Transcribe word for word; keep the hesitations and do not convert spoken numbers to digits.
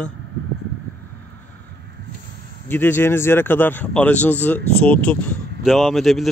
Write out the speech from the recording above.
Gideceğiniz yere kadar aracınızı soğutup devam edebilirsiniz.